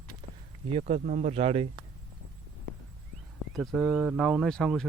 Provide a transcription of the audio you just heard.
एकच नंबर झाड आहे. त्याचं नाव नाही सांगू शकत.